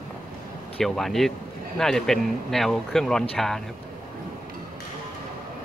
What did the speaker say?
เขียวหวานนี้น่าจะเป็นแนวเครื่องร้อนชานะครับ